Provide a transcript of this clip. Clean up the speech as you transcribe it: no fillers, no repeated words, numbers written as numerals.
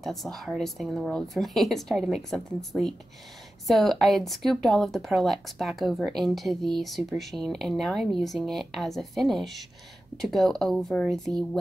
That's the hardest thing in the world for me, is try to make something sleek. So I had scooped all of the Pearl Ex back over into the SuperSheen, and now I'm using it as a finish to go over the